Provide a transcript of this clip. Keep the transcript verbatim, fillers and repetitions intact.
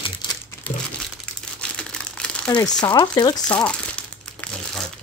Are they soft? They look soft. Like hard.